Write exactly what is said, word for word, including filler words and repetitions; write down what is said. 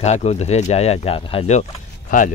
खा के उधरे जाया जा रहा, लो खा लो।